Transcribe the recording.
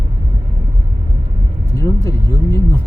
이놈들이 영린 놈.